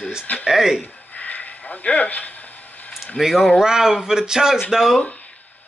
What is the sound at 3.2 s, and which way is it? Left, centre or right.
Speech, centre.